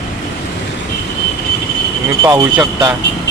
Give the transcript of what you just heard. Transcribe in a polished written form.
तुम्ही पाहू शकता.